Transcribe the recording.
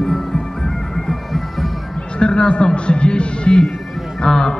14:30, a